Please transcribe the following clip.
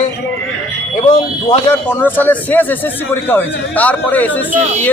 এবং 2015 সালে শেষ এসএসসি পরীক্ষা হয়েছিল। তারপরে এসএসসি।